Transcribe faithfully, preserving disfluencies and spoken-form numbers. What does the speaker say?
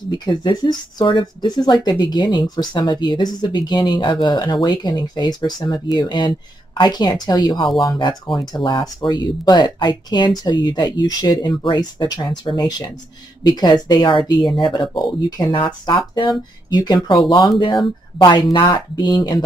Because this is sort of, this is like the beginning for some of you. This is the beginning of a, an awakening phase for some of you. And I can't tell you how long that's going to last for you, but I can tell you that you should embrace the transformations because they are the inevitable. You cannot stop them. You can prolong them by not being in the